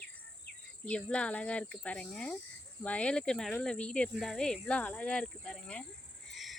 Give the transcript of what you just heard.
எவ்வளோ அழகாக இருக்குது பாருங்கள். வயலுக்கு நடுவில் வீடு இருந்தாவே எவ்வளோ அழகாக இருக்குது பாருங்கள்.